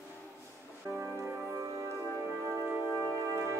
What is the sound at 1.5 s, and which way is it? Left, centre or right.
Music, right.